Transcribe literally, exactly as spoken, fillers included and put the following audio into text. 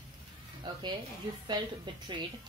Okay, you felt betrayed.